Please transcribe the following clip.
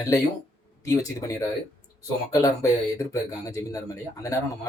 நெல்லையும் தீ வச்சு இது பண்ணிடுறாரு. ஸோ மக்கள்லாம் ரொம்ப எதிர்ப்பில் இருக்காங்க ஜமீன்தார் மேலேயே. அந்த நேரம் நம்ம.